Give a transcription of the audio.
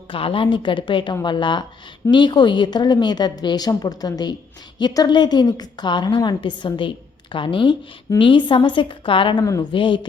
కాలాన్ని గడిపేయటం వల్ల నీకు ఇతరుల మీద ద్వేషం పుడుతుంది. ఇతరులే దీనికి కారణం అనిపిస్తుంది. కానీ నీ సమస్యకు కారణం నువ్వే అయితే.